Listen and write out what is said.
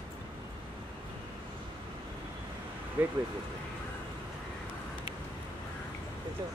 Wait wait wait.